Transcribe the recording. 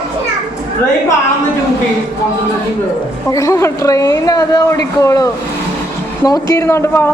Train പാളം തെറ്റി കുട്ടി കോൺസെൻട്രേഷൻ. ട്രെയിൻ അത് ഓടിക്കോളൂ, നോക്കിയിരുന്നോണ്ട് പാളം.